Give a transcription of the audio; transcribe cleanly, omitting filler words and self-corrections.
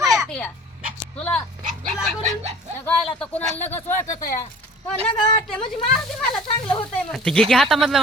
मारते या. तुला तुला करून त्या गायला तर कुणाला लगच वाटत या. हो, नका वाटतंय म्हणजे मारू दे मला, चांगलं होतंय मग. ते घे की हातामधला.